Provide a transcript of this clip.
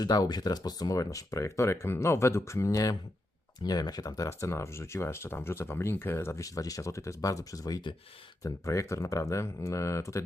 Przydałoby się teraz podsumować nasz projektorek. No według mnie, nie wiem, jak się tam teraz cena wrzuciła, jeszcze tam wrzucę Wam link, za 220 zł to jest bardzo przyzwoity ten projektor, naprawdę. Tutaj.